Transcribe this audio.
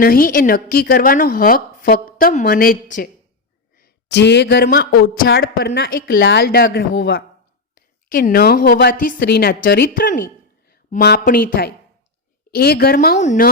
નહીં એ નક્કી કરવાનો હક ફક્ત મને જ છે. જે ઘરમાં ઓછાળ પરના એક લાલ ડાઘ હોવા કે ન હોવાથી સ્ત્રીના ચરિત્રની માપણી થાય, એ ઘરમાં હું ન.